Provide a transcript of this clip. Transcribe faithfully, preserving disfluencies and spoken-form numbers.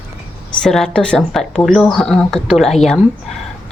seratus empat puluh uh, ketul ayam.